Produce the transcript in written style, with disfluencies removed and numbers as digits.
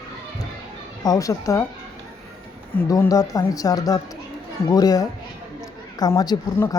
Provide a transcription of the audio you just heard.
पाहू शकता, दोन दात आणि चार दात गोरे आहे. कामाची पूर्ण.